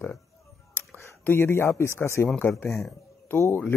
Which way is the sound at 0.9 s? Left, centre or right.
Left.